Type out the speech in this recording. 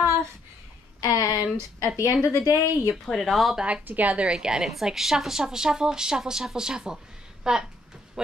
Off, and at the end of the day, you put it all back together again. It's like shuffle, shuffle, shuffle, shuffle, shuffle, shuffle. But what